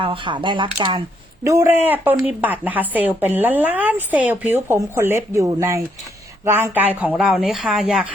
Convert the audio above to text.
ค่ะได้รับการดูแลปฏิบัตินะคะ เซลล์เป็นล้านๆเซลล์ผิวผมขนเล็บอยู่ใน ร่างกายของเราเนี่ยค่ะอยาก